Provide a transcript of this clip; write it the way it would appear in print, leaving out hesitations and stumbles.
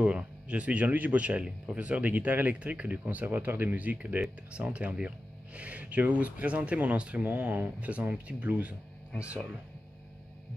Je suis Gianluigi Bocelli, professeur de guitare électrique du Conservatoire de musique de Terre Sainte et environ. Je vais vous présenter mon instrument en faisant un petit blues en sol.